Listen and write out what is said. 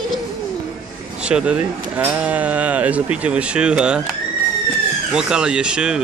Show Daddy. Ah, it's a picture of a shoe, huh? What color your shoe?